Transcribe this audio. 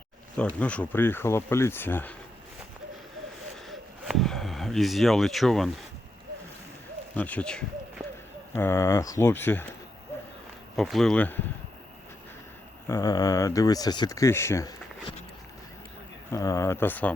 Так, ну що, приїхала поліція. Із'яли човен. Значить, хлопці поплили дивитися сітки ще. Та саме.